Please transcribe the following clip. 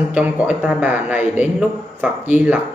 Trong cõi Ta Bà này đến lúc Phật Di Lặc.